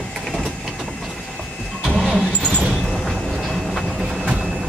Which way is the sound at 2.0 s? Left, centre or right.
Centre.